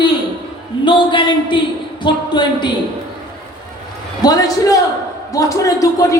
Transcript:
No guarantee 420 বলেছিল বছরে 2 কোটি।